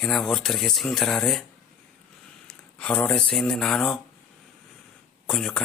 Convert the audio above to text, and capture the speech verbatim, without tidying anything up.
ஏன்னா ஒருத்தர் கெஸ்ஸிங் தராரு, அவரோட சேர்ந்து நானும் கொஞ்சம்.